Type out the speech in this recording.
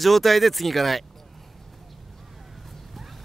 状態で次行かない。